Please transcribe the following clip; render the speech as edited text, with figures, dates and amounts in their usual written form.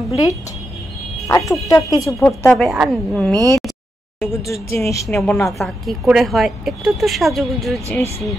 Complete. আর টুকটাক কিছু ভরতে হবে। আর মেয়ে সাজুগুজুর জিনিস নেব না তা কি করে হয়, একটু তো সাজুগুজুর জিনিস।